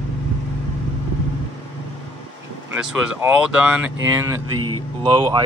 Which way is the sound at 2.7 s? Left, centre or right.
Centre.